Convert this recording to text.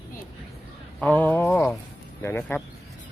อ๋อ เดี๋ยวนะครับ